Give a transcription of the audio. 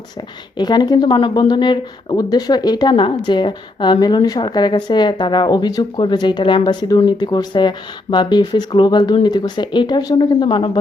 এখানে কিন্তু মানববন্ধনের উদ্দেশ্য এটা না যে মেলোনি সরকারের কাছে তারা অভিযোগ করবে যে ইটালি এম্বাসি দুর্নীতি করছে বা ভিএফএস গ্লোবাল দুর্নীতি করছে। এটার জন্য কিন্তু।